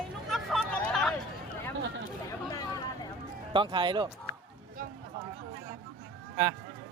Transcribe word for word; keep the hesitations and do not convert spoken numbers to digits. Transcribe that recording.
ลูกน้ำคลองลำตัก ต้องใครลูก อ่ะ